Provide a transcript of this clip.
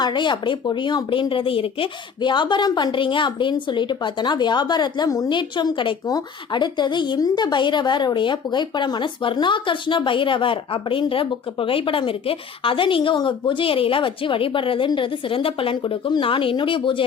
மழை அப்படியே பொழியும் அப்படின்றது இருக்குது. வியாபாரம் பண்ணுறீங்க அப்படின்னு சொல்லிட்டு பார்த்தோன்னா வியாபாரத்தில் முன்னேற்றம் கிடைக்கும். அடுத்தது இந்த பைரவருடைய புகைப்படமான ஸ்வர்ணாகர்ஷ்ண பைரவர் அப்படின்ற புகைப்படம் இருக்குது. அதை நீங்கள் உங்கள் பூஜை அறையில் வச்சு வழிபடுறதுன்றது சிறந்த பலன் கொடுக்கும். நான் என்னுடைய பூஜை